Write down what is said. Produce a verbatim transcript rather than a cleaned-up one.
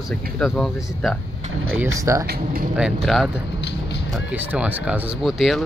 Aqui que nós vamos visitar. Aí está a entrada. Aqui estão as casas modelo.